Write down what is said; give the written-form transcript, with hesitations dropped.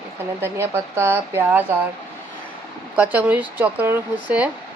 এখানে ধনিয়া পাতা, পেঁয়াজ আর কাঁচামরিচ চকর হয়েছে।